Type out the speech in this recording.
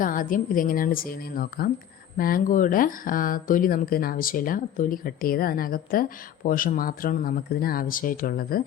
ആദ്യം ഇതെങ്ങനെയാണ് ചെയ്യണമെന്ന് നോക്കാം. മാംഗോയുടെ തൊലി നമുക്കിതിനാവശ്യമില്ല. തൊലി കട്ട് ചെയ്ത് അതിനകത്തെ പോർഷൻ മാത്രമാണ് നമുക്കിതിന് ആവശ്യമായിട്ടുള്ളത്.